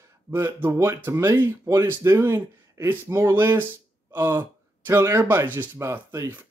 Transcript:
But to me, what it's doing, it's more or less telling everybody's just about a thief.